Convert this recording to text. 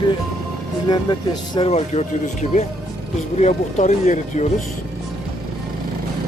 Bir dinlenme tesisleri var gördüğünüz gibi. Biz buraya muhtarın yeri diyoruz.